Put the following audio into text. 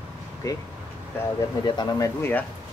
Oke, kita lihat media tanamnya dulu ya.